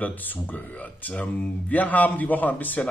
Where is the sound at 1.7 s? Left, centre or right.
Left.